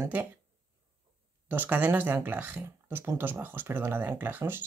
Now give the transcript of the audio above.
Dos cadenas de anclaje, dos puntos bajos, perdona, de anclaje. No sé.